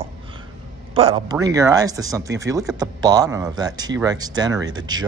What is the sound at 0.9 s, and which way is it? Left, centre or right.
Speech, centre.